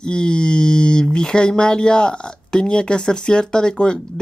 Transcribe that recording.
Y Vijay Mallya tenía que hacer cierta